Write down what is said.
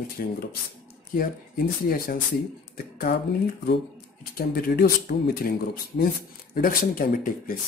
Methylene groups. Here in this reaction, see the carbonyl group, it can be reduced to methylene groups, means reduction can be take place.